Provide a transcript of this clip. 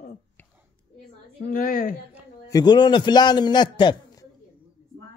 إيه. يقولون فلان منتف.